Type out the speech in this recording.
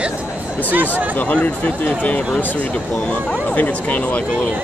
This is the 150th anniversary diploma. I think it's kind of like a little